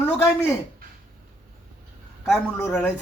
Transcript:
म्हणलो काय मी? काय म्हणलो रडायचं?